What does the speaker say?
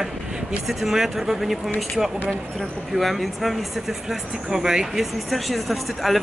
Niestety moja torba by nie pomieściła ubrań, które kupiłem, więc mam niestety w plastikowej. Jest mi strasznie za to wstyd, ale